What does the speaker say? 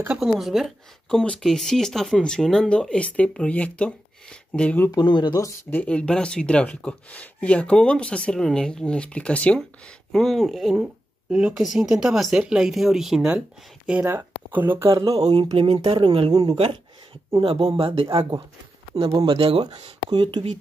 Acá podemos ver cómo es que sí está funcionando este proyecto del grupo número 2 del brazo hidráulico. Ya, como vamos a hacer una explicación, en lo que se intentaba hacer, la idea original era colocarlo o implementarlo en algún lugar, una bomba de agua cuyo tubito.